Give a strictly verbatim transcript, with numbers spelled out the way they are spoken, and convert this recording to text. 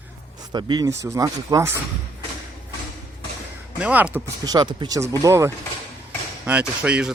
Стабільність, ознаки класу. Не варто поспішати під час будови, навіть якщо її вже.